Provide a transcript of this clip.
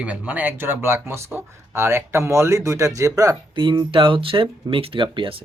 Female, মানে এক জোড়া ব্ল্যাক মস্কো আর একটা মলি, দুইটা জেব্রা, তিনটা হচ্ছে মিক্সড গাপ্পি আছে।